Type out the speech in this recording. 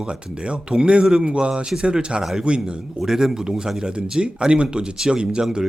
것 같은데요. 동네 흐름과 시세를 잘 알고 있는 오래된 부동산이라든지 아니면 또 이제 지역 임장들을